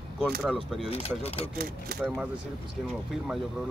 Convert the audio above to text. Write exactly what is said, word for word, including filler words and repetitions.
Contra los periodistas. Yo creo que está de más decir pues quién lo firma. Yo creo.